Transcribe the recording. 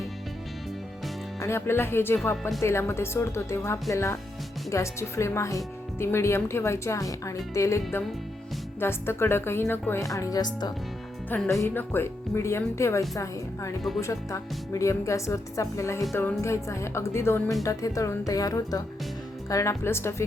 आणि आपल्याला हे जेव्हा आपण तेलामध्ये सोडतो तेव्हा आपल्याला गॅसची फ्लेम आहे ती मीडियम ठेवायची आहे आणि तेल एकदम जास्त कडकही नको आहे आणि जास्त थंडही नको आहे, मीडियम ठेवायचं आहे. आणि बघू शकता, मीडियम गॅसवरतीच आपल्याला हे तळून घ्यायचं आहे. अगदी 2 मिनटात हे तळून तयार होतं, कारण आपलं स्टफिंग.